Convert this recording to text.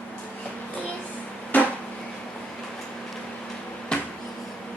Is.